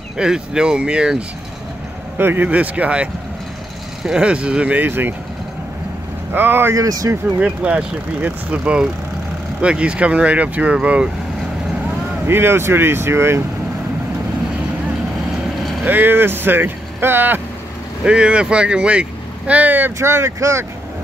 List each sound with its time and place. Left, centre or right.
0.2 s speech: centre
2.1 s speech: right
4.8 s speech: right
6.3 s speech: right
6.7 s speech: right
7.3 s speech: centre
12.3 s speech: right
15.8 s speech: right
18.0 s speech: centre
20.0 s speech: right